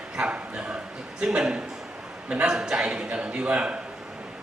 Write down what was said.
ครับ นะฮะซึ่งมันน่าสนใจดีเหมือนกันตรงที่ว่า